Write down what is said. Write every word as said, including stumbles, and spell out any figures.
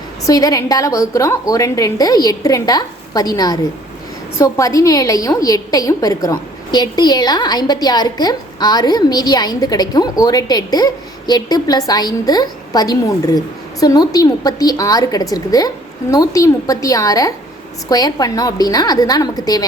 So இதை ரெண்டால் வகுக்கிறோம். ஒரு ரெண்டு ரெண்டு, எட்டு ரெண்டா பதினாறு. ஸோ பதினேழையும் எட்டையும் பெருக்கிறோம். எட்டு ஏழா ஐம்பத்தி ஆறுக்கு ஆறு, மீதி ஐந்து கிடைக்கும். ஒரு எட்டு எட்டு, எட்டு ப்ளஸ் ஐந்து பதிமூன்று. ஸோ நூற்றி முப்பத்தி ஆறு கிடச்சிருக்குது. நூற்றி முப்பத்தி ஆறை ஸ்கொயர் பண்ணோம் அப்படின்னா அதுதான் நமக்கு தேவையான.